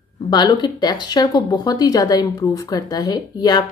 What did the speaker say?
बालों के टेक्सचर को बहुत ही ज़्यादा इम्प्रूव करता है। ये।